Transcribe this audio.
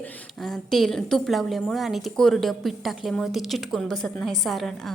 तेल तूप लावल्यामुळं आणि ते कोरडं पीठ टाकल्यामुळं ते चिटकून बसत नाही सारण.